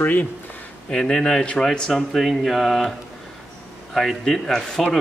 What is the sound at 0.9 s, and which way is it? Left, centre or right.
Speech, centre.